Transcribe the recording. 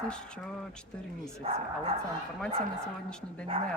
Що 4 місяці, але ця інформація на сьогоднішній день не